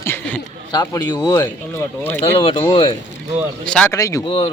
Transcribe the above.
સાપડિયું હોય, તલવટ હોય. શાક રહી ગયું. ગોર.